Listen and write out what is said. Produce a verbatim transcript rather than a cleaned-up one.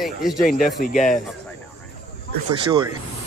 This joint definitely gas. For sure.